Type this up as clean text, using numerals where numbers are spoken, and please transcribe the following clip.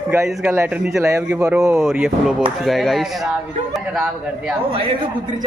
Guys इसका letter नहीं चलाया अब की बार, और ये फ्लॉप हो चुका है गाइस। खराब कर दिया।